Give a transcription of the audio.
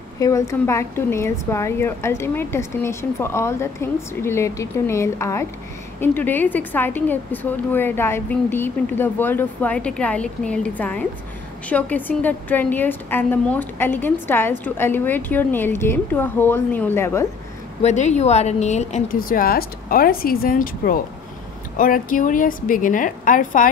Hey, welcome back to Nails Bar, your ultimate destination for all the things related to nail art. In today's exciting episode, we are diving deep into the world of white acrylic nail designs, showcasing the trendiest and the most elegant styles to elevate your nail game to a whole new level. Whether you are a nail enthusiast or a seasoned pro or a curious beginner, our